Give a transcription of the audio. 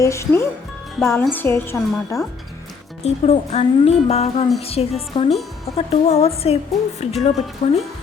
టేస్ట్ని బ్యాలెన్స్ చేయొచ్చు అనమాట. ఇప్పుడు అన్నీ బాగా మిక్స్ చేసేసుకొని ఒక 2 అవర్స్ సేపు ఫ్రిడ్జ్లో పెట్టుకొని.